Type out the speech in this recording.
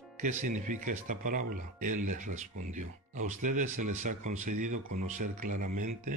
¿Qué significa esta parábola? Él les respondió: A ustedes se les ha concedido conocer claramente